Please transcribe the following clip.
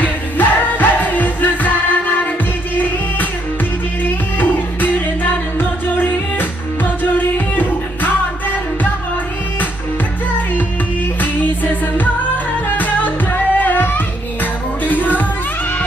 널 사랑하는 찌질이 찌질이. 그래 나는 모조리 모조리. 너한테는 너버리 배터리. 이 세상 너 하나면 돼. 이미 아무리.